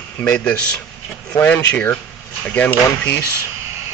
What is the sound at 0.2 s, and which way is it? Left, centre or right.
Speech, left.